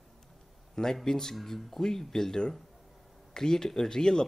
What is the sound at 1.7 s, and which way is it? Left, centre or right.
Speech, centre.